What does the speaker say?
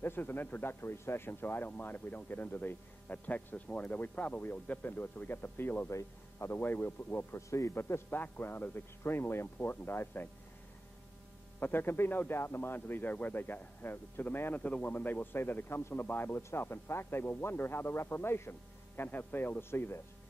This is an introductory session, so I don't mind if we don't get into the text this morning, but we probably will dip into it so we get the feel of the way we'll proceed. But this background is extremely important, I think. But there can be no doubt in the minds of these where they got, to the man and to the woman, they will say that it comes from the Bible itself. In fact, they will wonder how the Reformation can have failed to see this.